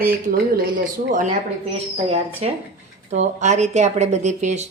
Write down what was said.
એક લોયું લઈ લેશું અને આપણી પેસ્ટ તૈયાર છે. તો આ રીતે આપણે બધી પેસ્ટ.